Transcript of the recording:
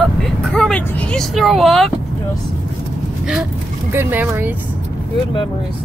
Kermit, did you just throw up? Yes. Good memories. Good memories.